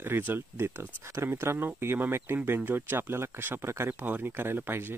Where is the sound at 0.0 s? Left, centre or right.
Right.